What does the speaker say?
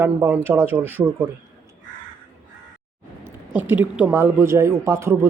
যানবাহন চলাচল শুরু করে। অতিরিক্ত মাল বোঝাই ও পাথর।